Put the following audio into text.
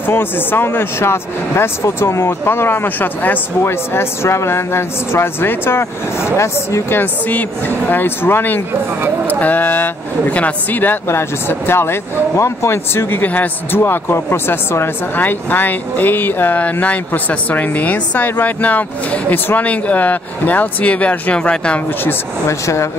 Phones is sound and shot, best photo mode, panorama shot, S-Voice, S-Travel and S-Translator. As you can see, it's running, you cannot see that, but I just tell it, 1.2 GHz dual-core processor, and it's an A9 processor in the inside right now. It's running an LTE version right now, which is